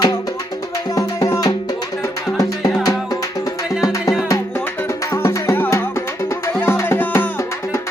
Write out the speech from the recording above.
Vote వేయాలయ్యా. Voter మహాశయ vote వేయాలయ్యా. Voter మహాశయ vote వేయాలయ్యా. Voter.